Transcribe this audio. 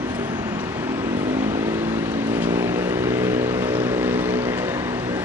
(no speech)